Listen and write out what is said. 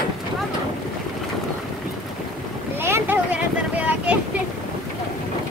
Lentes hubiera servido aquí.